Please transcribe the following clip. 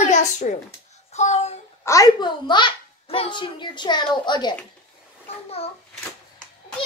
Guest room. I will not mention your channel again. Oh no.